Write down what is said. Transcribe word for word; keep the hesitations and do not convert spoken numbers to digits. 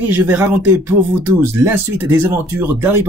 Je vais raconter pour vous tous la suite des aventures d'Harry.